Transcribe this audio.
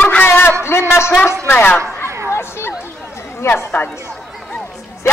Длинношерстная. Не остались.